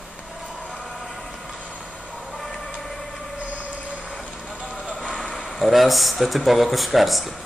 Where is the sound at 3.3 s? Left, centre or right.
Right.